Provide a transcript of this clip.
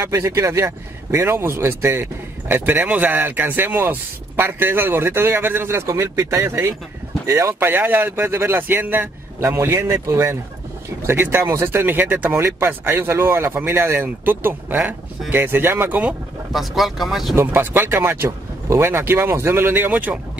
Pensé que las hacía. Mira, no, pues esperemos, alcancemos parte de esas gorditas. Oiga, a ver si no se las comió el pitayas ahí. Y ya vamos para allá, ya después de ver la hacienda, la molienda, y pues bueno. Pues aquí estamos, esta es mi gente de Tamaulipas. Hay un saludo a la familia de Don Tuto, ¿eh? Sí. Que se llama, ¿cómo? Pascual Camacho. Don Pascual Camacho. Pues bueno, aquí vamos, Dios me lo bendiga mucho.